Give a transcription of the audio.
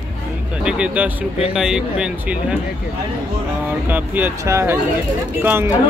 ठीक है, देखिए 10 रुपये का एक पेंसिल है और काफ़ी अच्छा है ये। कंघी।